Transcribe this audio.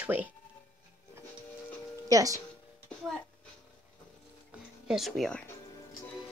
We? Yes. What? Yes, we are.